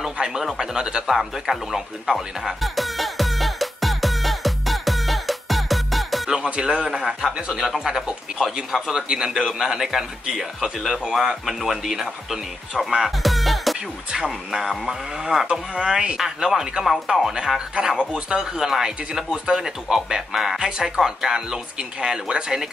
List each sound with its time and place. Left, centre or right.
0.0 s a sound: centre
0.6 s speech: centre
1.0 s music: centre
6.3 s speech: right
7.0 s speech: centre
10.8 s speech: centre
14.1 s speech: centre